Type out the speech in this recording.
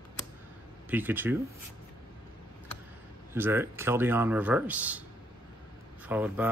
Pikachu. There's a Keldeo reverse, followed by